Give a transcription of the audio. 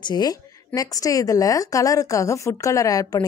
Next இதில் கலருக்காக food colour add பண்ணி.